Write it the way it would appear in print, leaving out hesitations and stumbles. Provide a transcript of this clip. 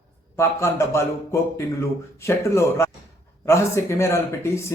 Popcorn డబ్బాలు, coke టిన్నులు, షర్టులో రహస్య కెమెరాలు పెట్టి.